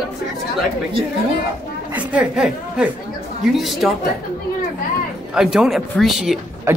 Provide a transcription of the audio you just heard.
Hey, hey, hey! You need to stop that. I don't appreciate.